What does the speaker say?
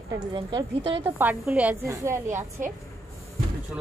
একটা ডিজাইন করা, ভিতরে তো পার্টগুলো অ্যাজ ইউজুয়ালি আছে। পিছনে।